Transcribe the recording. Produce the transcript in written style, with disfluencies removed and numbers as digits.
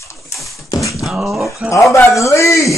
Oh, okay. I'm about to leave.